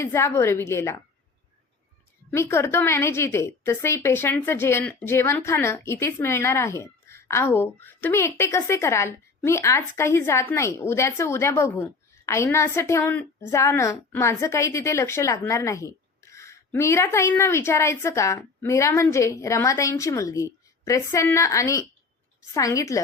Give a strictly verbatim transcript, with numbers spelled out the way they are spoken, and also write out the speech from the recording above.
जा बोरिवलीला. मी करतो मॅनेज इथे. तसंही पेशंटचं जेवण जेवण खाणं इथेच मिळणार आहे. अहो, तुम्ही एकटे कसे कराल? मी आज काही जात नाही, उद्याचं उद्या बघू. आईंना असं ठेवून जाणं, माझं काही तिथे लक्ष लागणार नाही. मीराताईंना विचारायचं का? मीरा म्हणजे रमाताईंची मुलगी. प्रसन्न आणि सांगितलं.